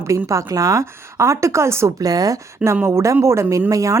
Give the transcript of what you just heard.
அப்படின்னு பார்க்கலாம். ஆட்டுக்கால் சூப்பில் நம்ம உடம்போட மென்மையான